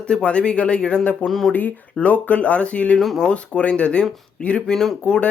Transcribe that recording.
பதவிகளை இழந்த பொன்முடி லோக்கல் அரசியலிலும் மவுஸ் குறைந்தது. இருப்பினும் கூட.